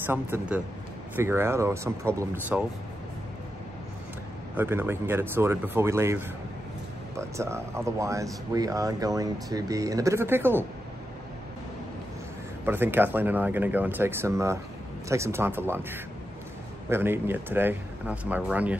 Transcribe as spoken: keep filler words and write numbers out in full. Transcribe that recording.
Something to figure out or some problem to solve. Hoping that we can get it sorted before we leave. But uh, otherwise, we are going to be in a bit of a pickle. But I think Kathleen and I are gonna go and take some, uh, take some time for lunch. We haven't eaten yet today, and after my run yesterday,